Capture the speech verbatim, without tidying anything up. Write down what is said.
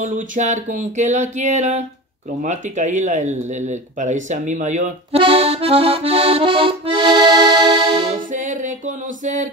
Luchar con que la quiera. Cromática ahí la, el, el, para irse a mi mayor. Yo sé reconocer.